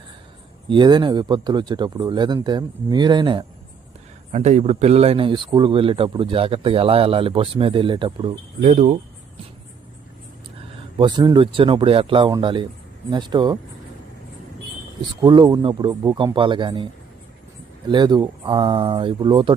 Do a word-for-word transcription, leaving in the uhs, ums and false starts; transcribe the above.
ఏదైనా విపత్తులు వచ్చేటప్పుడు, లేదంటే మీరైనా అంటే ఇప్పుడు పిల్లలైనా ఈ స్కూల్కి వెళ్ళేటప్పుడు జాగ్రత్తగా ఎలా వెళ్ళాలి, బస్సు మీద వెళ్ళేటప్పుడు, లేదు బస్సు నుండి వచ్చేటప్పుడు ఎట్లా ఉండాలి, నెక్స్ట్ స్కూల్లో ఉన్నప్పుడు భూకంపాలు కానీ, లేదు ఇప్పుడు లోతట్టు.